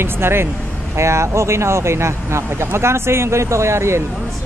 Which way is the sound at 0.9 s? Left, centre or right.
Right.